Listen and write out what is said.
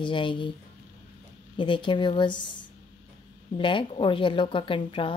जाएगी। ये देखें व्यूअर्स, ब्लैक और येलो का कंट्रास्ट।